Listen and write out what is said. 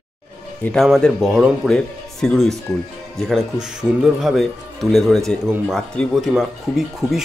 এটা আমাদের বহরমপুরের সিগড়ু স্কুল, যেখানে খুব সুন্দরভাবে তুলে ধরেছে এবং মাতৃ প্রতিমা খুবই খুবই।